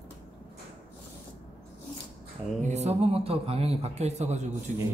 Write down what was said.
이게 서브모터 방향이 바뀌어 있어가지고 지금.